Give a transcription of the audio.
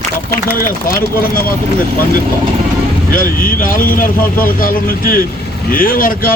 తప్పనిసరిగా సానుకూలంగా మాత్రం మేము స్పందిస్తాం. ఇవాళ ఈ 4.5 సంవత్సరాల కాలం నుంచి ఏ వర్గాలు.